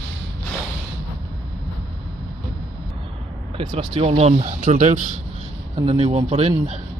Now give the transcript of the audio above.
Okay, so that's the old one drilled out and the new one put in.